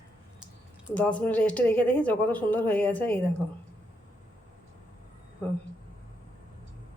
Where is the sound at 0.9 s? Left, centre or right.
Centre.